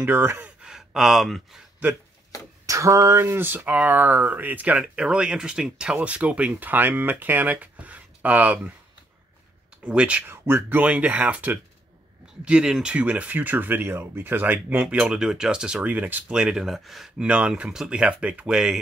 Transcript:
The turns are, it's got a really interesting telescoping time mechanic, which we're going to have to get into in a future video because I won't be able to do it justice or even explain it in a non-completely half-baked way.